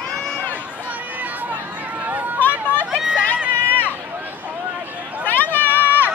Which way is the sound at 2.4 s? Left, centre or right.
Left.